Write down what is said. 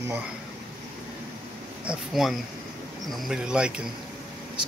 F1 and I'm really liking. It's